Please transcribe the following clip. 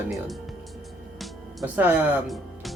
Yun. Basta,